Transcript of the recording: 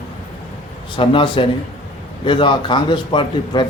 సన్నాసి అని, లేదా కాంగ్రెస్ పార్టీ.